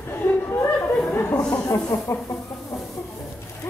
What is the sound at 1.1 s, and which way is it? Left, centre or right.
Chatter, left.